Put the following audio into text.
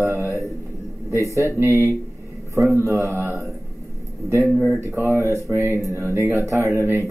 They sent me from Denver to Colorado Springs, and they got tired of me.